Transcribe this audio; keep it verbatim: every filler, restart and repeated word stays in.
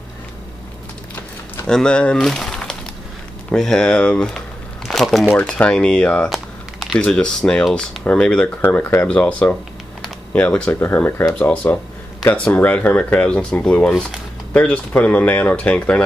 And then we have a couple more tiny, uh, these are just snails, or maybe they're hermit crabs also. Yeah, it looks like they're hermit crabs also. Got some red hermit crabs and some blue ones. They're just to put in the nano tank. They're not.